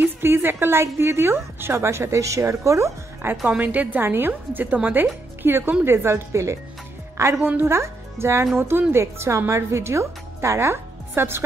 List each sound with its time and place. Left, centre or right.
0.0 s a woman's voice: right
3.4 s a woman's voice: right